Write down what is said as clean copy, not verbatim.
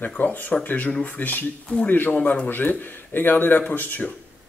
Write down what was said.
D'accord? Soit les genoux fléchis ou les jambes allongées, et gardez la posture.